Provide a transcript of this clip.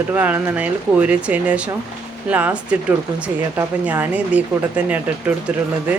വേണമെന്നുണ്ടെങ്കിൽ കോരി വെച്ചതിന് ശേഷം ലാസ്റ്റ് ഇട്ട് കൊടുക്കും ചെയ്യാം കേട്ടോ. അപ്പോൾ ഞാൻ ഇതിൽ കൂടെ തന്നെയാണ് ഇട്ട് കൊടുത്തിട്ടുള്ളത്.